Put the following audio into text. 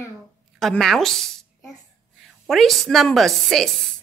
A mouse? Yes. What is number 6?